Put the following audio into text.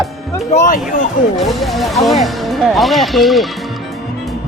โอ้ยโอ้โห เอาไงเอาไงคือ